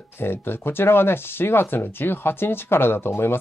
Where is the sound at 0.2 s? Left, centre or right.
Left.